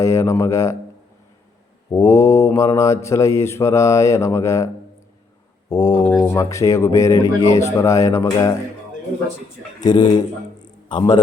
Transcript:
நமக. ஓம் அருணாச்சல ஈஸ்வராய நமக. ஓம் அக்ஷய குபேரலிங்கேஸ்வராய நமக. திரு அமர.